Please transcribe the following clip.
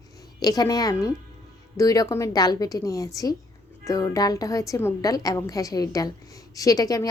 এখানে আমি দুই রকমের ডাল বেটে নিয়েছি। তো ডালটা হয়েছে মুগ ডাল এবং খেসারির ডাল। সেটাকে আমি